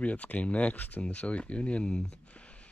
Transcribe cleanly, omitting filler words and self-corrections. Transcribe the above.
Soviets came next, and the Soviet Union.